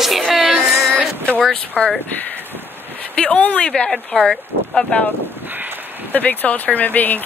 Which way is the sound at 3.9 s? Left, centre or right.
Centre.